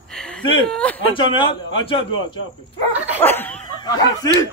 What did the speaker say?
Սի, հաճա մի հատ, հաճա դու հաճա։ Սի։